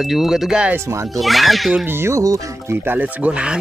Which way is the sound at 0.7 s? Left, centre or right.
Right.